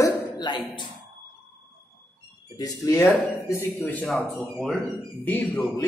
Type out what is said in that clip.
Light. It is clear. This equation also called de Broglie.